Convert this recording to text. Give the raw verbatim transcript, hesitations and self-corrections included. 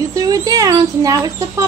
You threw it down, so now it's the puppy.